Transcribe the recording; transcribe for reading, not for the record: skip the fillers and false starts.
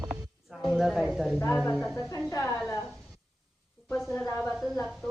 चांगलं काहीतरी नवीन. डाळ भाताचा कंटाळा आला. उपासाला डाळ भातच लागतो.